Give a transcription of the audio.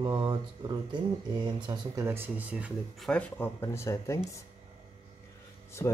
Mode routine in Samsung Galaxy Z Flip 5. Open settings, swipe.